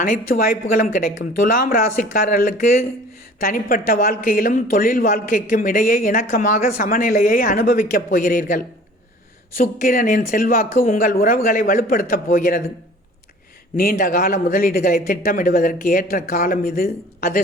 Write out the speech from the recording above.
அனைத்து வாய்ப்புகளும் கிடைக்கும். துலாம் ராசிக்காரர்களுக்கு தனிப்பட்ட வாழ்க்கையிலும் தொழில் வாழ்க்கைக்கும் இடையே இணக்கமாக சமநிலையை அனுபவிக்கப் போகிறீர்கள். சுக்கிரனின் செல்வாக்கு உங்கள் உறவுகளை வலுப்படுத்தப் போகிறது. நீண்ட கால முதலீடுகளை திட்டமிடுவதற்கு ஏற்ற காலம் இது.